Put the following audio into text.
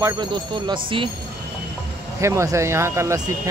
पर दोस्तों लस्सी फेमस है, यहाँ का लस्सी।